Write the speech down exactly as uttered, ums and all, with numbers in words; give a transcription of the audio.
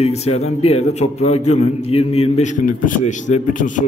Bilgisayardan bir yerde toprağa gömün. yirmi yirmi beş günlük bir süreçte bütün